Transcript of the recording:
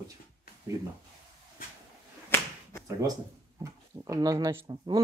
Видно. Согласны? Однозначно. Ну,